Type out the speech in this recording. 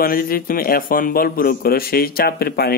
যদি তুমি F1 বল প্রয়োগ করো, সেই চাপের পানি।